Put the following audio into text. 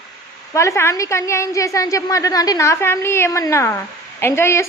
వాళ్ళ ఫ్యామిలీకి అన్యాయం చేశానని చెప్పి మాట్లాడుతున్నా. అంటే నా ఫ్యామిలీ ఏమన్నా ఎంజాయ్.